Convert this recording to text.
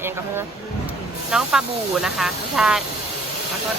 ยังก็คือ น้องปลาบูนะคะ ไม่ใช่ ขอโทษ